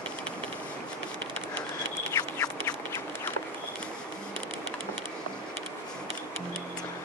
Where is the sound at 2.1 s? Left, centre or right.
Left.